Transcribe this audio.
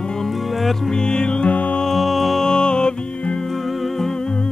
Let me love you.